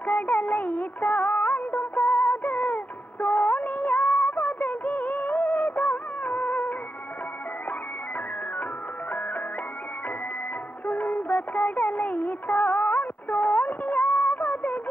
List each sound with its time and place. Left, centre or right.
0.0 s music of bollywood: left
10.9 s music: left